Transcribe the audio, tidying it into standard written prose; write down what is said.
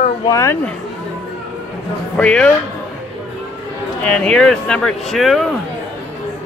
One for you. And here's number two.